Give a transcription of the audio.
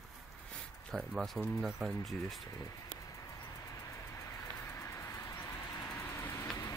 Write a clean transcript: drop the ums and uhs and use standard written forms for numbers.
はい、まあそんな感じでしたね。